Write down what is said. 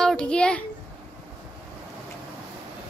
उठ गया।